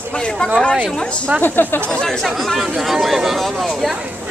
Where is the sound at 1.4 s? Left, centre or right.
Left.